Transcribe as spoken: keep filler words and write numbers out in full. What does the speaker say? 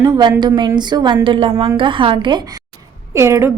ಒಂದು ಮೆಣಸು, ಒಂದು ಲವಂಗ, ಹಾಗೆ ಎರಡು.